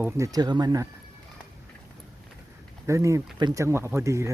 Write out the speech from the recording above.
ผมจะเจอมันอะ แล้วนี่เป็นจังหวะพอดีเลย